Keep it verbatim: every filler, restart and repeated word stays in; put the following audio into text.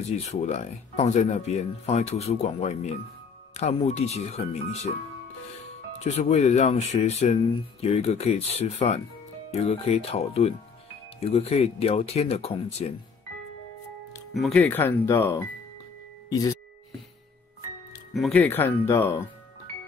计出来，放在那边，放在图书馆外面。它的目的其实很明显，就是为了让学生有一个可以吃饭，有一个可以讨论，有个可以聊天的空间。我们可以看到，椅子，我们可以看到。